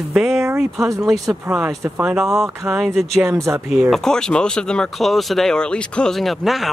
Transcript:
Very pleasantly surprised to find all kinds of gems up here. Of course, most of them are closed today, or at least closing up now.